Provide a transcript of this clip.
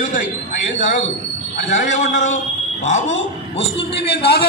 జరుగుతాయి, ఏం జరగదు. అని జనం ఏమంటున్నారు, బాబు వస్తుంటే మేము కాదు.